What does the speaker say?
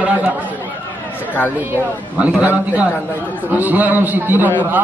Sekali, Bo. Mari kita nantikan. Asia FC tidak.